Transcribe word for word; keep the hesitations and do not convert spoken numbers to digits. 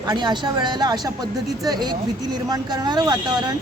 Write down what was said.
आणि अशा वेळेला अशा पद्धतीचं एक भीती निर्माण करणारं वातावरण.